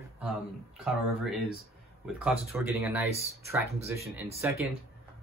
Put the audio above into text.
Colorado River is with Concitor getting a nice tracking position in second.